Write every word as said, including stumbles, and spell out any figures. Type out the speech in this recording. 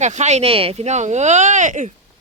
ก็ไข่แน่พี่น้องเอ้ย.